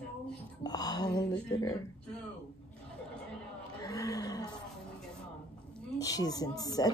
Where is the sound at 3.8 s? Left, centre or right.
Centre.